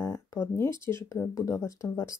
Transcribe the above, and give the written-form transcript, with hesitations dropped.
podnieść i żeby budować tą warstwę.